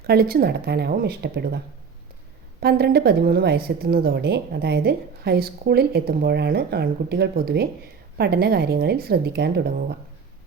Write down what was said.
കളിച്ചു നടക്കാനാവും ഇഷ്ടപ്പെടുക. 12-13 വയസ്സെത്തുന്നതോടെ, അതായത് ഹൈസ്കൂളിൽ എത്തുമ്പോഴാണ് ആൺകുട്ടികൾ പൊതുവെ പഠനകാര്യങ്ങളിൽ ശ്രദ്ധിക്കാൻ തുടങ്ങുക.